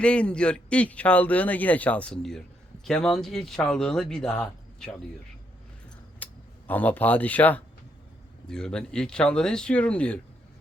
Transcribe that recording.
Söyleyin diyor, ilk çaldığını yine çalsın diyor. Kemancı ilk çaldığını bir daha çalıyor. Ama padişah diyor, ben ilk çaldığını istiyorum diyor.